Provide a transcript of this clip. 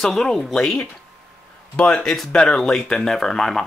It's a little late, but it's better late than never in my mind.